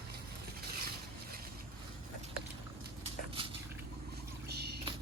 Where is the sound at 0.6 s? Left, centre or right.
Right.